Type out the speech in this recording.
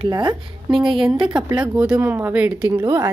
நீங்கள் எந்த கப்பில் கோதுமை மாவு எடுத்தீங்களோ